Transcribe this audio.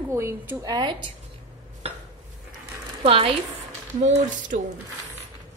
I'm going to add 5 more stones.